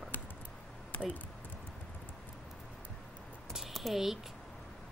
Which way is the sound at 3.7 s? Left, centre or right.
Centre.